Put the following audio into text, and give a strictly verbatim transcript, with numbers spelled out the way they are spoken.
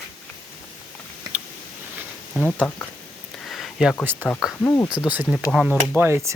Ну так. Якось так. Ну, це досить непогано рубається.